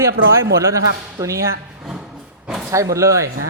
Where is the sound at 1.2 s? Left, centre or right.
Right.